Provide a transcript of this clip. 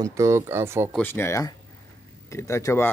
Untuk fokusnya ya. Kita coba.